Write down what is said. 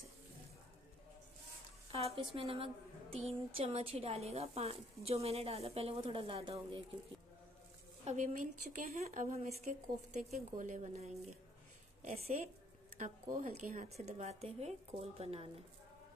आप इसमें नमक 3 चम्मच ही डालेगा, जो मैंने डाला पहले वो थोड़ा ज़्यादा हो गया क्योंकि। अब ये मिल चुके हैं। अब हम इसके कोफ्ते के गोले बनाएंगे। ऐसे आपको हल्के हाथ से दबाते हुए गोल बनाना है।